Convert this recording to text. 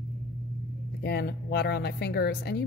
Again, water on my fingers, and you